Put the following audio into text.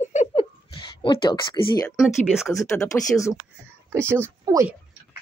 Вот так, скажи, я на тебе, скажи, тогда посижу. Посижу. Ой.